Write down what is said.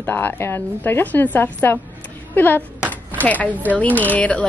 That and digestion and stuff, so we love. Okay, I really need